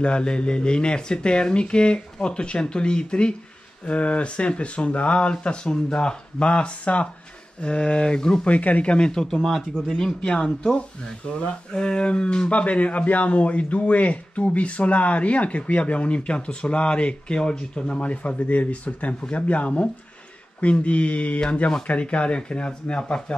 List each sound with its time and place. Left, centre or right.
0.0 s speech: left
8.5 s speech: left
8.9 s speech: left
9.2 s speech: centre